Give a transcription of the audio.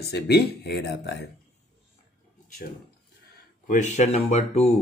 से भी हेड आता है। चलो, क्वेश्चन नंबर 2।